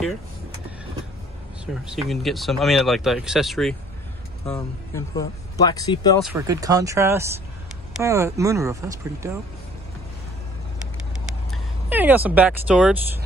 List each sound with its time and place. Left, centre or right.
1.7 s speech: centre
6.2 s speech: centre
11.5 s speech: centre